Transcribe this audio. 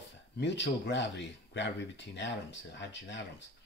Mutual gravity, gravity between atoms, hydrogen atoms.